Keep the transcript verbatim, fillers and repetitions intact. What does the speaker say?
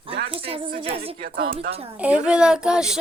Derse Arkadaşlar, bu sıcacık birazcık komik yatağımdan yani. Evet arkadaşlar.